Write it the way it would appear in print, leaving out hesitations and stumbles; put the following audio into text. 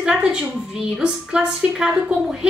Trata de um vírus classificado como